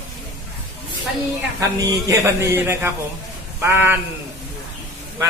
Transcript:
พันนีค่ะ พันนีเจพันนีนะครับผมบ้าน